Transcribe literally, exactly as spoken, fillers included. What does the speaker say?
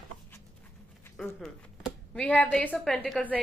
Mm-hmm. We have the Ace of Pentacles, the